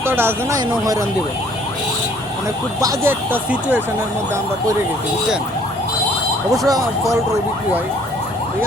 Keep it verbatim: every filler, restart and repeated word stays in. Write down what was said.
আছে না, এনো হয়রান দিব। মানে খুব বাজে একটা সিচুয়েশনের মধ্যে আমরা পড়ে গেছি, বুঝছেন? অবশ্য ফল টল বিক্রি হয়, ঠিক।